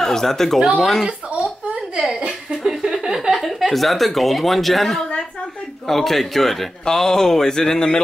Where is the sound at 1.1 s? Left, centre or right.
Right.